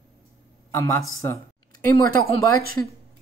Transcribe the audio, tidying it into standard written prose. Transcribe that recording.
A maçã. Em Mortal Kombat,